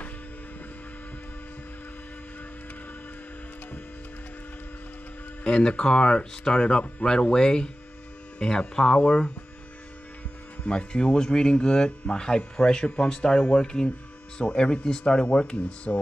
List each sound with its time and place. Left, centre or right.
5.4 s speech: left
10.6 s speech: left